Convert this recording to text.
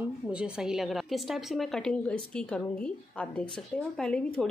मुझे सही लग रहा। किस टाइप से मैं कटिंग इसकी करूँगी आप देख सकते हैं। और पहले भी थोड़ी।